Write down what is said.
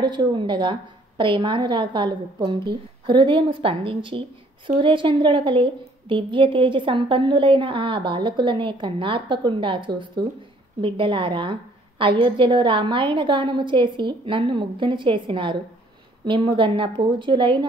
ఆడుచూ ఉండగా ప్రేమానురాగాలు ఉప్పొంగి హృదయము స్పందించి సూర్యచంద్రుల వలె దివ్య తేజ సంపన్నులైన ఆ బాలకులనే కన్నార్పకుండా చూస్తూ, బిడ్డలారా, అయోధ్యలో రామాయణ గానము చేసి నన్ను ముగ్ధుని చేసినారు. మిమ్ముగన్న పూజ్యులైన